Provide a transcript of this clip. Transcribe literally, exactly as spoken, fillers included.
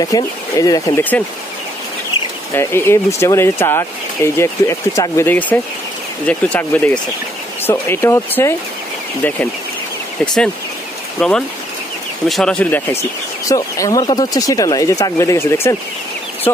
দেখেন, এই যে দেখেন, দেখছেন এই যেমন এই যে চাক, এই যে একটু একটু চাক বেঁধে গেছে, এই যে একটু চাক বেঁধে গেছে। সো এটা হচ্ছে দেখেন, দেখছেন প্রমাণ, আমি সরাসরি দেখাইছি। সো আমার কথা হচ্ছে সেটা না, এই যে চাক বেঁধে গেছে দেখছেন। সো।